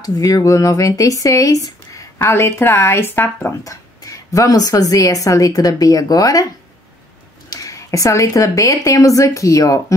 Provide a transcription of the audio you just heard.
4,96. A letra A está pronta. Vamos fazer essa letra B agora? Essa letra B temos aqui, ó,